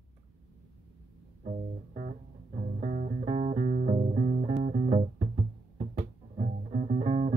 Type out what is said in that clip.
(no speech)